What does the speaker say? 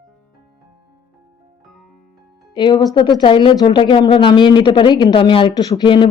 এই অবস্থাতে চাইলে ঝোলটাকে আমরা নামিয়ে নিতে পারি, কিন্তু আমি আরেকটু শুকিয়ে নেব।